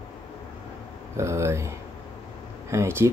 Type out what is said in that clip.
Rồi hai chiếc.